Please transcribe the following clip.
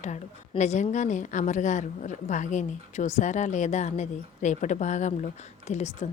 నిజంగానే అమర్ గారు బాగీని చూసారా లేదా అన్నది రేపటి భాగంలో తెలుస్తుంది.